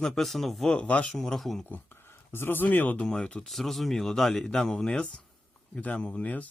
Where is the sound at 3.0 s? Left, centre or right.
Centre.